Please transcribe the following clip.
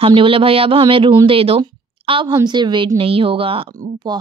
हमने बोला भाई अब हमें रूम दे दो, अब हमसे वेट नहीं होगा।